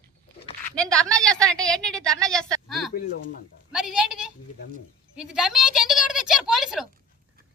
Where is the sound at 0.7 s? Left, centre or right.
Centre.